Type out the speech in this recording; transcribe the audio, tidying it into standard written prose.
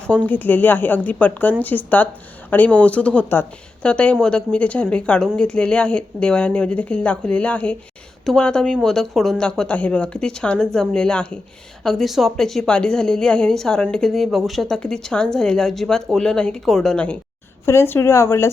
वाफवून घेतलेली आहे. अगदी पटकन शिजतात आणि मऊसूद होतात. तर आता हे मोदक मी ते छानपैकी काढून घेतलेले आहेत. देवाला नैवेद्य देखील दाखवलेला आहे. तुम्हाला आता मी मोदक फोडून दाखवत आहे. बघा किती छानच जमलेलं आहे. अगदी सॉफ्ट याची पारी झालेली आहे आणि सारण देखील तुम्ही बघू शकता किती छान झालेलं आहे. अजिबात ओलं नाही की कोरडं नाही. फ्रेंड्स, व्हिडिओ आवडल्यास